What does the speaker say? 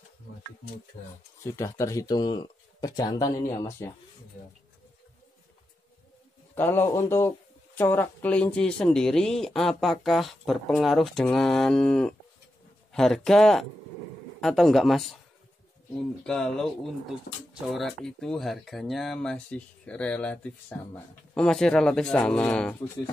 Masih muda. Sudah terhitung pejantan ini ya Mas ya. Iya. Kalau untuk corak kelinci sendiri apakah berpengaruh dengan harga atau enggak Mas? Kalau untuk corak itu harganya masih relatif sama. Oh, masih relatif sama. Khusus.